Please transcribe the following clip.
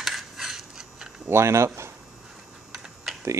Line up the